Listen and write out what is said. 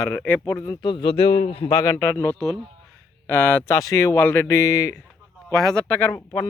আর এ পর্যন্ত যদিও বাগানটা নতুন, চাষি অলরেডি কয় হাজার টাকার পণ্য।